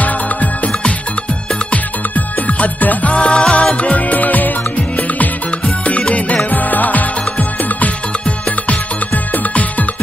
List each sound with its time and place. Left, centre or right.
0.0 s music: left